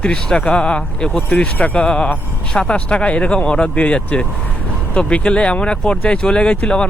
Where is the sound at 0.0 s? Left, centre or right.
Centre.